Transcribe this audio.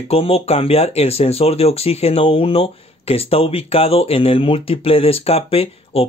Cómo cambiar el sensor de oxígeno 1 que está ubicado en el múltiple de escape o